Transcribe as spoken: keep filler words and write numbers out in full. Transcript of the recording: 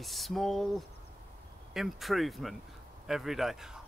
Small improvement every day.